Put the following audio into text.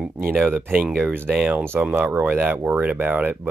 You know, the ping goes down, so I'm not really that worried about it.